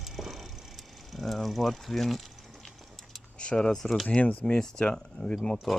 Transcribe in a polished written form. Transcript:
От він ще раз розгін з місця від мотора.